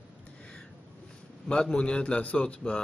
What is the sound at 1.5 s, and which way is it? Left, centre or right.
A man's voice, left.